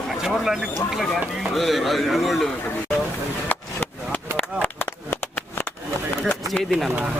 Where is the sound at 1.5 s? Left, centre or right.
Centre.